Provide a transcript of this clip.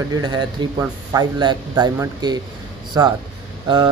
है 3.5 लाख डायमंड के साथ।